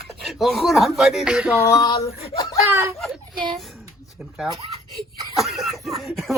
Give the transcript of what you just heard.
ของคุณหันไปดีๆ ก่อน เชิญครับ